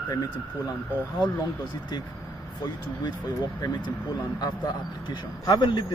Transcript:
Permit in Poland, or how long does it take for you to wait for your work permit in Poland after application? Having lived